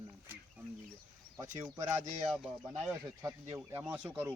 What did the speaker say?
સમજી ગયો. પછી ઉપર આ જે બનાવ્યો છે છત જેવું, એમાં શું કરવું?